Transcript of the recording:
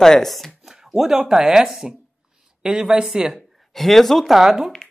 S? O ΔS, ele vai ser resultado.